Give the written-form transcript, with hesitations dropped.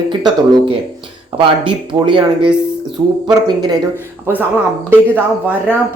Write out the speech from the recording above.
കിട്ടത്തുള്ളൂ. ഓക്കെ, അപ്പോൾ അടിപൊളിയാണെങ്കിൽ സൂപ്പർ പിങ്കിനായിട്ടും. അപ്പോൾ നമ്മൾ അപ്ഡേറ്റ് ചെയ്ത് ആ വരാൻ.